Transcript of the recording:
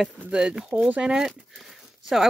With the holes in it. So I